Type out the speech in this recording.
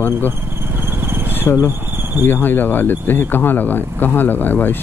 भगवान को। चलो यहाँ ही लगा लेते हैं। कहाँ लगाएं, कहाँ लगाएं भाई?